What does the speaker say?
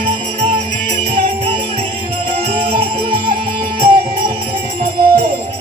सुळाची पेटवली मग.